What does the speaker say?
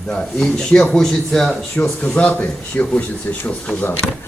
Да. І ще хочеться що сказати, ще хочеться що сказати.